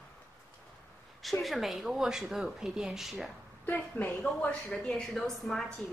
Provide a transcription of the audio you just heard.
是不是每一个卧室都有配电视？对，每一个卧室的电视都 Smart TV。